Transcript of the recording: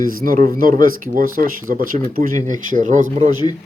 Norweski łosoś. Zobaczymy później, niech się rozmrozi.